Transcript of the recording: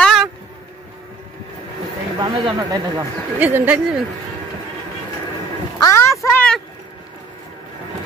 বামে যান না ডাইনে যান? আচ্ছা।